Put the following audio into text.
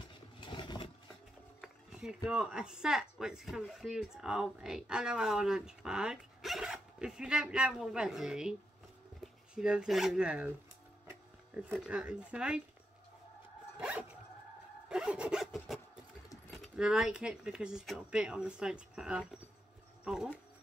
She got a set which concludes of a LOL lunch bag. If you don't know already, she loves LOL. I put that inside. And I like it because it's got a bit on the side to put a bottle.